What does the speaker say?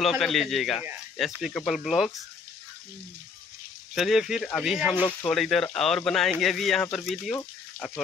Follow कर लीजिएगा SP couple blogs. चलिए फिर अभी हम लोग थोड़ी देर और बनाएंगे अभी यहाँ पर वीडियो। और।